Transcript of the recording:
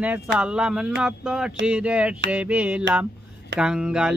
সালাম নত শিরে সেবিলাম কাঙ্গাল।